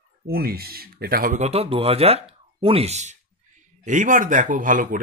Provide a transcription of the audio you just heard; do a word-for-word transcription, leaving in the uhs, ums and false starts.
উনিশ। এটা হবে কত? দু হাজার উনিশ। এইবার দেখো ভালো করে।